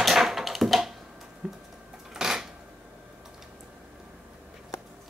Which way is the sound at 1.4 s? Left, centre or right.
Centre.